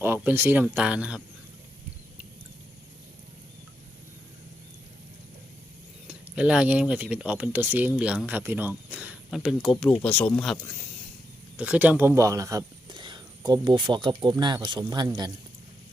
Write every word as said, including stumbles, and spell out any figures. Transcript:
ออกเป็นสีน้ำตาลนะครับ เวลาไงมันก็สิเป็นออกเป็นตัวสีเหลืองๆครับ พี่น้อง มันเป็นกบลูกผสมครับ ก็คือจังผมบอกแหละครับ กบบูฟอกกับกบหน้าผสมพันธุ์กัน